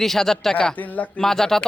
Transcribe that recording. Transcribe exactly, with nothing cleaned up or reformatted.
তিরিশ হাজার টাকা। হ্যাঁ, তিন লাখ তিরিশ। মাজাটা তো।